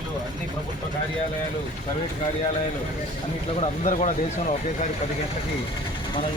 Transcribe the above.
అన్ని ప్రభుత్వ కార్యాలయాలు, ప్రైవేట్ కార్యాలయాలు అన్నింటిలో కూడా అందరూ కూడా దేశంలో ఒకేసారి 10 గంటలకి మనం.